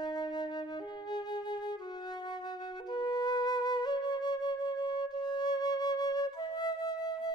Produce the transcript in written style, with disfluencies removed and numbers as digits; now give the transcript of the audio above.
(no speech)